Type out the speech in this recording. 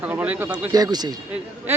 সকালবেলা এই কথা কইছে। কে কইছে? এই।